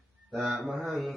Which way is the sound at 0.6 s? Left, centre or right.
Centre.